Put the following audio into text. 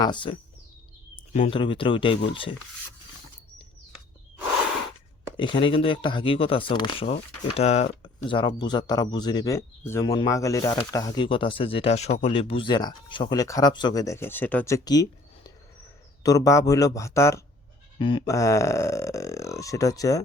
আছে মন্ত্রের ভিতরে ওইটাই বলছে। এখানে কিন্তু একটা হাকিকত আছে অবশ্য, এটা যারা বুঝার তারা বুঝে নেবে। যেমন মা কালীর আর একটা হাকিকত আছে যেটা সকলে বুঝে না, সকলে খারাপ চোখে দেখে। সেটা হচ্ছে কি, তোর বাপ হইল ভাতার, সেটা হচ্ছে।